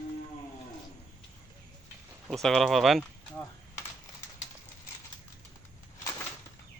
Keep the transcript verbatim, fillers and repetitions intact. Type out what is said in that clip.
উঁচা করা পাবেন। হ্যাঁ।